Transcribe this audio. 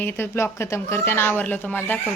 इथं ब्लॉग खतम करते आणि आवरलं तुम्हाला दाखवते.